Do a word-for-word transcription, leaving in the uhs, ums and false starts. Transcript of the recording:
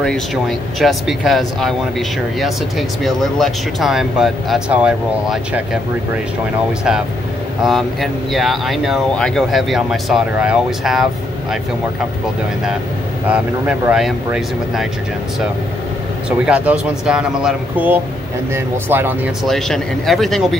Braze joint just because I want to be sure. Yes, it takes me a little extra time, but that's how I roll. I check every braze joint, always have. Um, and yeah, I know I go heavy on my solder. I always have. I feel more comfortable doing that. Um, and remember, I am brazing with nitrogen, so so we got those ones done. I'm gonna let them cool, and then we'll slide on the insulation, and everything will be